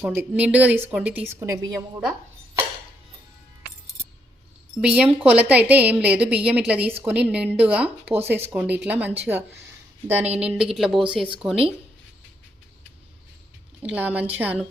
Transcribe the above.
నిండుగా తీసుకోండి. తీసుకునే బియ్యం కూడా బియ్యం కొలత అయితే ఏం లేదు. బియ్యం ఇట్లా తీసుకొని నిండుగా పోసేసుకోండి. ఇట్లా మంచిగా దాన్ని నిండుగా ఇట్లా పోసేసుకొని ఇట్లా మంచిగా.